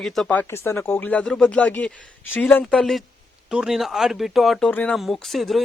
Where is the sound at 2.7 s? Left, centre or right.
Centre.